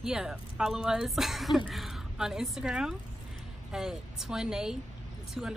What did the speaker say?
Yeah, follow us on Instagram @twinay, 2_